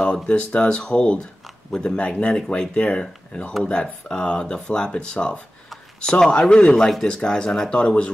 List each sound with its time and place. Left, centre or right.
0.0 s speech: centre
2.0 s speech: left; by 7.7 s centre
7.7 s speech: left